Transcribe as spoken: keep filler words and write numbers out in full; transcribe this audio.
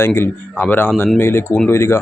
എങ്കിൽ അവരാ നന്മയിലേക്ക് കൊണ്ടുവരിക.